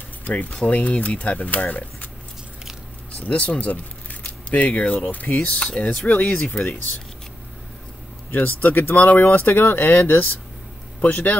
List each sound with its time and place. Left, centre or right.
0.2 s speech: left
3.1 s speech: left
8.3 s speech: left